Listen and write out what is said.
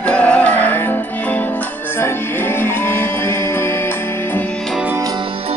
عني سيدي.